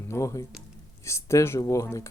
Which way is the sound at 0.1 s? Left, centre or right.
Left.